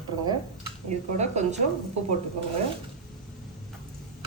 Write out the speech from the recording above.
இது கூட கொஞ்சம் உப்பு போட்டுக்கோங்க.